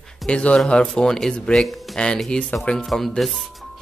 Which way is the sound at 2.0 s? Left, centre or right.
Centre.